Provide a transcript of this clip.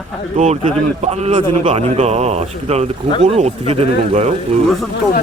또 이렇게 좀 빨라지는 거 아닌가 싶기도 하는데 그거는 어떻게 되는 건가요? 그것은 또.